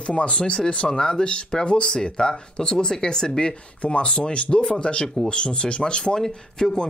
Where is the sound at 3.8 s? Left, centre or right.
Left.